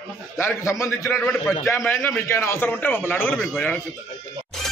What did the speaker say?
దానికి సంబంధించినటువంటి ప్రత్యామ్నాయంగా మీకేమైనా అవసరం ఉంటే మమ్మల్ని అడుగురు, మీకు.